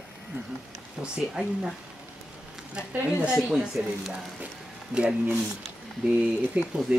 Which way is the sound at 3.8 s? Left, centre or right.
Right.